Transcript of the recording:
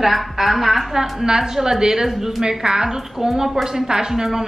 A nata nas geladeiras dos mercados com uma porcentagem normalmente.